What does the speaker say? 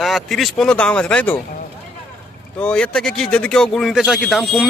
30-15 দাম আছে, তাই তো? তো এর থেকে কি যদি কেউ গরু নিতে চায় কি দাম কমবে?